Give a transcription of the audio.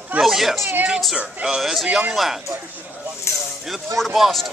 Oh, yes, indeed, sir. As a young lad, in the port of Boston.